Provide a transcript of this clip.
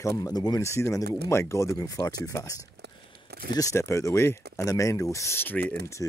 Come and the women see them and they go, oh my God, they're going far too fast. They just step out of the way and the men go straight into